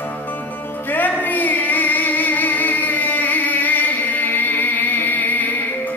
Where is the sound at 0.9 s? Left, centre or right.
Left.